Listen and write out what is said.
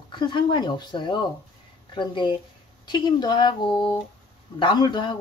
큰 상관이 없어요. 그런데 튀김도 하고 나물도 하고.